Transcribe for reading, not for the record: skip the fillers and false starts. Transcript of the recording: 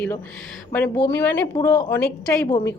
মানে বমি মানে পুরো অনেকটাই বমি।